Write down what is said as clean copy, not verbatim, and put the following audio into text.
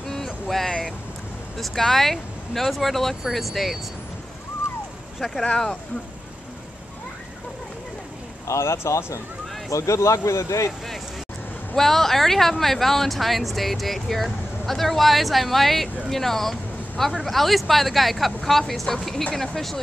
Way. This guy knows where to look for his dates. Check it out. Oh, that's awesome. Well, good luck with the date. Well, I already have my Valentine's Day date here. Otherwise, I might, offer to at least buy the guy a cup of coffee so he can officially